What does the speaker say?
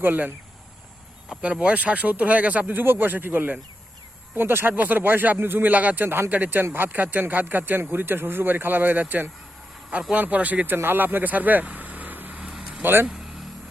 করলেন? আপনার বয়স 60-70 হয়ে গেছে, আপনি যুবক বয়সে কি করলেন? 50-60 বছর বয়সে আপনি জমি লাগাচ্ছেন, ধান কাটিচ্ছেন, ভাত খাচ্ছেন, ঘাত খাচ্ছেন, ঘুরিচ্ছেন, শ্বশুর বাড়ি খালা বাড়ি যাচ্ছেন, আর কোরআন পড়া শিখেচ্ছেন না। আল্লাহ আপনাকে ছাড়বে বলেন?